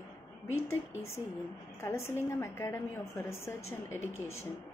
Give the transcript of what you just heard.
BTech EC in Kalasalingam Academy of Research and Education,